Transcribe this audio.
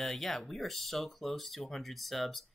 Yeah, we are so close to 100 subs.